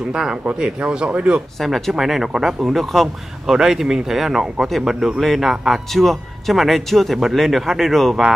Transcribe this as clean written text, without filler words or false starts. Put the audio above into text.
Chúng ta cũng có thể theo dõi được xem là chiếc máy này nó có đáp ứng được không. Ở đây thì mình thấy là nó cũng có thể bật được lên chưa. Chiếc máy này chưa thể bật lên được HDR và.